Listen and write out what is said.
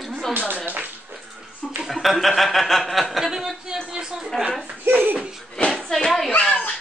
Są dobre. Ja wiem, jak nie są złe. Ja chcę jajo.